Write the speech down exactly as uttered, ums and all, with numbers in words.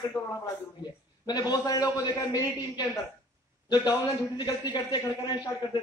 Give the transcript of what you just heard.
Control होना बड़ा जरूरी है। मैंने बहुत सारे लोगों को देखा है मेरी टीम के अंदर जो डाउनलाइन छोटी सी गलती करते हैं, खड़खड़ाना स्टार्ट करते।